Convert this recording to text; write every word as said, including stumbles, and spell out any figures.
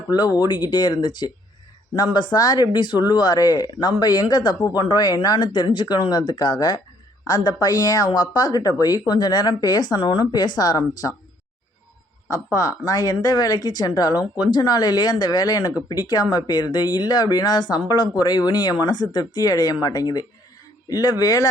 ஓடிக்கிட்டே இருந்துச்சு. நம்ம சார் எப்படி சொல்லுவாரே, நம்ம எங்கே தப்பு பண்ணுறோம் என்னான்னு தெரிஞ்சுக்கணுங்கிறதுக்காக அந்த பையன் அவங்க அப்பா கிட்ட போய் கொஞ்ச நேரம் பேசணும்னு பேச ஆரம்பித்தான். அப்பா, நான் எந்த வேலைக்கு சென்றாலும் கொஞ்ச நாளிலேயே அந்த வேலை எனக்கு பிடிக்காம போயிடுது. இல்லை அப்படின்னா சம்பளம் குறைவுன்னு என் மனசு திருப்தி அடைய மாட்டேங்குது. இல்லை வேலை.